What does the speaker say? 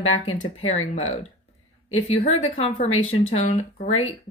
Back into pairing mode. If you heard the confirmation tone, great.